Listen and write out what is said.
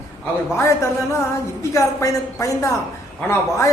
அவர் வாயை திறந்தானா இந்திக்கார பையன்தான். ஆனா வாயை